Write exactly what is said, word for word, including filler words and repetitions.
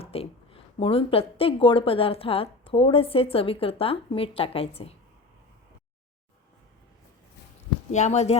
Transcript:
म्हणून प्रत्येक गोड पदार्थात थोडेसे चवीकरता मीठ टाकायचे. यामध्ये.